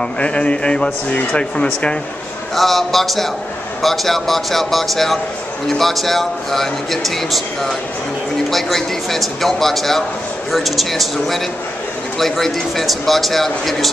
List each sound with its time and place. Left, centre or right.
0.2 s speech: left
2.5 s speech: centre